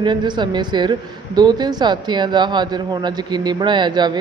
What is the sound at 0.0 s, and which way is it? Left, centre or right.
A man's voice, centre.